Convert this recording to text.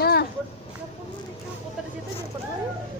Putar di situ jumpa dulu.